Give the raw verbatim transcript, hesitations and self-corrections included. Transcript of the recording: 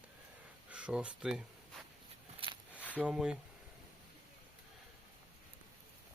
Шостий. Сьомий.